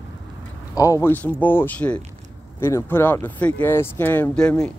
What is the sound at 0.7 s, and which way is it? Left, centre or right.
Speech, centre.